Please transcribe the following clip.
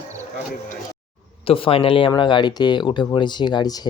তো ফাইনালি আমরা গাড়িতে উঠে পড়েছি, গাড়ি ছেড়ে।